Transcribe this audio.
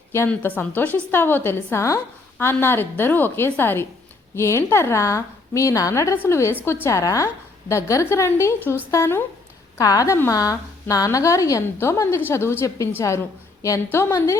ఎంత సంతోషిస్తావో తెలుసా అన్నారిద్దరూ ఒకేసారి. ఏంటర్రా, మీ నాన్న డ్రెస్సులు వేసుకొచ్చారా? దగ్గరకు రండి చూస్తాను. కాదమ్మా, నాన్నగారు ఎంతో మందికి చదువు చెప్పించారు, ఎంతో మందిని.